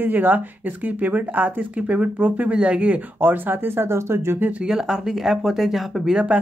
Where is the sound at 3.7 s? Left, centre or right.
Right.